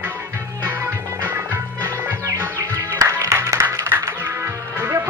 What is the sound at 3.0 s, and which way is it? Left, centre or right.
Music, right.